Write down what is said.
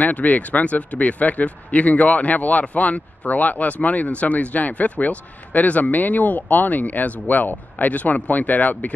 Have to be expensive to be effective. You can go out and have a lot of fun for a lot less money than some of these giant fifth wheels. That is a manual awning as well. I just want to point that out because